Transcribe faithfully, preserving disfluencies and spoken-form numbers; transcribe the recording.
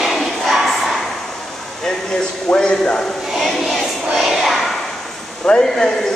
En mi casa. En mi escuela. En mi escuela. Reina en mis